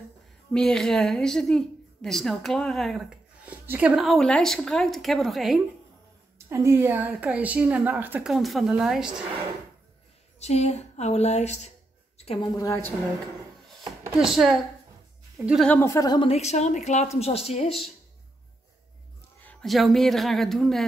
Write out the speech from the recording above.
Meer is het niet. Ik ben snel klaar eigenlijk. Dus ik heb een oude lijst gebruikt. Ik heb er nog één. En die kan je zien aan de achterkant van de lijst. Zie je? Oude lijst. Dus ik heb hem omgedraaid, zo leuk. Dus ik doe er helemaal verder helemaal niks aan. Ik laat hem zoals die is. Als jou meer eraan gaat doen,